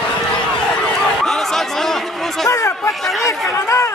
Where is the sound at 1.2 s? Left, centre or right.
Centre.